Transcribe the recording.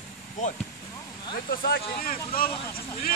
Gol. Meto sakin. Bravo.